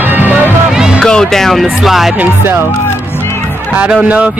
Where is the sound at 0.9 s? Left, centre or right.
Centre.